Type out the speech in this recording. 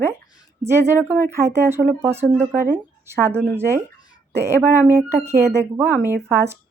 যে যেরকমের খাইতে আসলে পছন্দ করেন স্বাদ অনুযায়ী। তো এবার আমি একটা খেয়ে দেখব। আমি ফার্স্ট।